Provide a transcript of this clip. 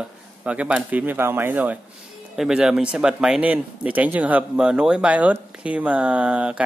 Và cái bàn phím thì vào máy rồi. Đây, bây giờ mình sẽ bật máy lên để tránh trường hợp mà lỗi BIOS khi mà cài.